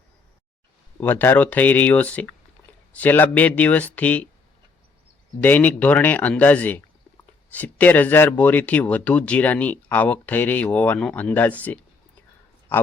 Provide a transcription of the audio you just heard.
વધારો થઈ રહ્યો છે. છેલ્લા 2 દિવસથી દૈનિક ધોરણે અંદાજે 70,000 બોરીથી વધુ જીરાની આવક થઈ રહી હોવાનો અંદાજ છે.